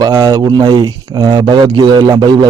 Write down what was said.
உண்மை, பகவத்கீதை எல்லாம் பைபிளை.